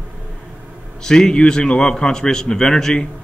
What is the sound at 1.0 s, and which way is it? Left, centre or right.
A man's voice, centre.